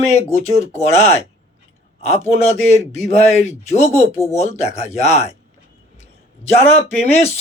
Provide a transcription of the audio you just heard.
গোচর করায় আপনাদের বিবাহের যোগও প্রবল দেখা যায়। যারা প্রেমের।